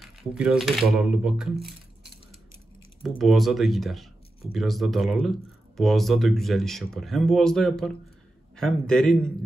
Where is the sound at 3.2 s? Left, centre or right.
Centre.